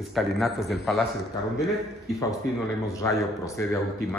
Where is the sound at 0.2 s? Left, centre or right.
Centre.